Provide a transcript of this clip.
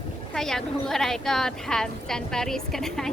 ถ้าอยากรู้อะไรก็ถามจันปารีสก็ได้